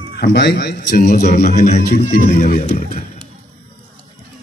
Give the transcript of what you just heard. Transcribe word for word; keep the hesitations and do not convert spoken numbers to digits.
Hambai chwng o jorano haino hai chini tipnang yago yapharkha.